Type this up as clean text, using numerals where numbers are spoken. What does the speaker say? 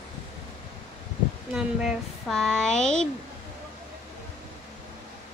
Number 5.